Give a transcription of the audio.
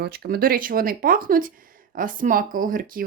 До речі, вони пахнуть, смак огірків.